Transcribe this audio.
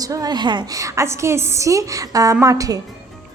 আর হ্যাঁ, আজকে এসেছি মাঠে।